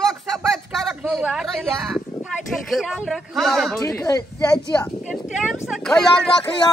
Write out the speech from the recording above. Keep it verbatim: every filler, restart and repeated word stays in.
लोग से बच के रखिए रहिया। भाई के ख्याल रखिए। ठीक है, जाइ छियै। टाइम से ख्याल रखिए।